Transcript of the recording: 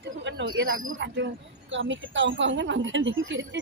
Anu, iragu kadung kami ketongkongan mangganing kene.